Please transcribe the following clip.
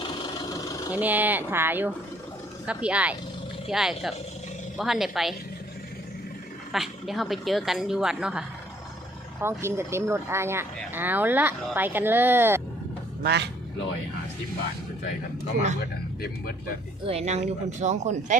ให้แม่ถ่าอยู่กับพี่อ้าย พี่อ้ายกับบ่ทันได้ไป ไป เดี๋ยวเราไปเจอกันอยู่วัดเนาะค่ะ ของกินก็เต็มรถอาเนี่ย เอาละ ไปกันเลย มา 150 บาท ไปใส่กัน ก็มาเบิดอันเต็มเบิดแล้ว เอื้อยนั่งอยู่คนสองคน ใส่